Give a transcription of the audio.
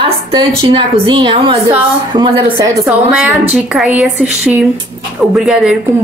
Bastante na cozinha, uma deram certo. Só uma é a dica aí, assistir o brigadeiro com